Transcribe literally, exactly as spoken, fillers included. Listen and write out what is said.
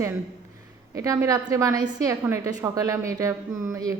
এটা আমি রাত্রে বানাইছি, এখন এটা সকালে আমি এটা ইয়ে।